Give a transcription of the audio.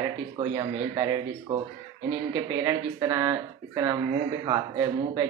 इसको या mail parrot इसको, यानी इनके पेरेंट किस तरह इस तरह मुंह पे हाथ, मुंह पे।